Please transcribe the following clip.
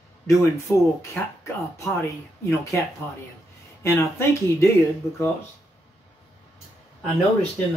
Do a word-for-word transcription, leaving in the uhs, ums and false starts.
doing full cat, uh, potty, you know, cat pottying. And I think he did, because I noticed in the